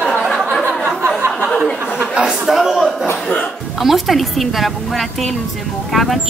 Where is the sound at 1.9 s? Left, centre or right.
Centre.